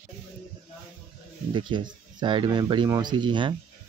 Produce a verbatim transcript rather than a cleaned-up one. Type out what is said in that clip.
देखिए साइड में बड़ी मौसी जी हैं।